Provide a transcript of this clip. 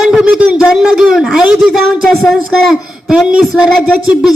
भूमीतून जन्म घेऊन आई जिजाऊंच्या संस्कारात त्यांनी स्वराज्याची बीज.